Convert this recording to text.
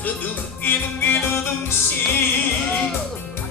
두둥기 둥기 두둥씨.